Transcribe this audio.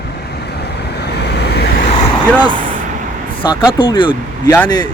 Biraz sakat oluyor. Yani.